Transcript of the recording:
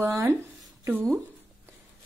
1 2.